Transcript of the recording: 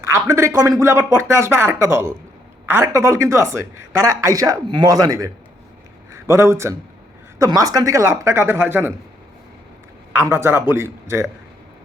আপনাদের এই কমেন্টগুলো আবার পড়তে আসবে আরেকটা দল, আরেকটা দল কিন্তু আছে, তারা আইসা মজা নেবে। কথা বুঝছেন তো? মাঝখান থেকে লাভটা কাদের হয় জানেন? আমরা যারা বলি যে